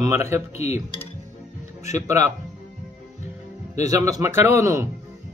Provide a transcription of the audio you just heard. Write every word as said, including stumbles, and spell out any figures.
Marchewki, przypraw. To jest zamiast makaronu.